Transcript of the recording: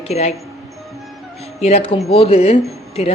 இறக்கும் போது.